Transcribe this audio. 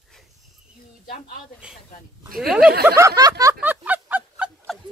You jump out and you start running. Really?